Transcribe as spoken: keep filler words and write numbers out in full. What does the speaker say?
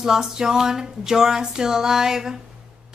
Lost Jon, Jorah still alive.